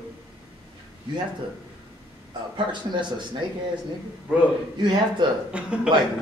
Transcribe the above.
You have to, a person that's a snake ass nigga, bro. You have to like.